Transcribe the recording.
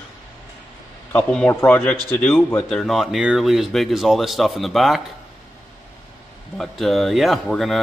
Couple more projects to do, but they're not nearly as big as all this stuff in the back. But yeah, we're gonna